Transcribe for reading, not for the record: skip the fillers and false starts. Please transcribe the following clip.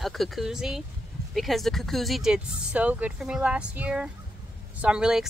A cucuzzi, because the cucuzzi did so good for me last year. So I'm really excited.